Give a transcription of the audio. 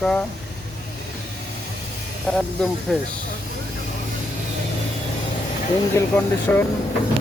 একদম fresh, engine condition.